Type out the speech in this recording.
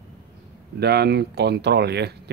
dan kontrol ya.